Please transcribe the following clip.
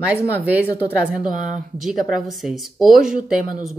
Mais uma vez eu tô trazendo uma dica para vocês. Hoje o tema nos